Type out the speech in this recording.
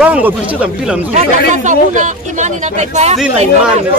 Kongo tulicheza mpira mzuri sana. Sasa huna imani na taifa yako? Sina imani.